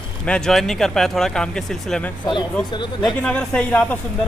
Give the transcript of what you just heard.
मैं ज्वाइन नहीं कर पाया थोड़ा काम के सिलसिले में, सॉरी ब्रो। लेकिन अगर सही रहा तो सुंदर।